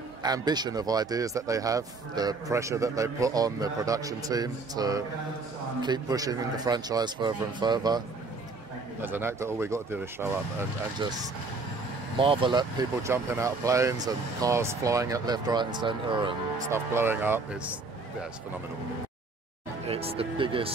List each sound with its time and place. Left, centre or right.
0.2 s speech: centre
9.0 s speech: centre
19.9 s speech: centre